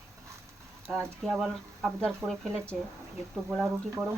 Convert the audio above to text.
তা আজকে আবার আবদার করে ফেলেছে যে একটু গোলা রুটি করো।